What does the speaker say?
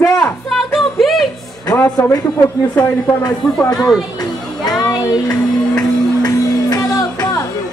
Solta o beat! Nossa, aumenta um pouquinho só ele pra nós, por favor. Ai, ai. Cê é louco, ó.